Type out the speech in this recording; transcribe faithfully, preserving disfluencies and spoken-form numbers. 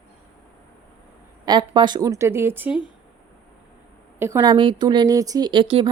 এক পাশ উল্টে দিয়েছি। এখন আমি তুলে নিয়েছি। একই।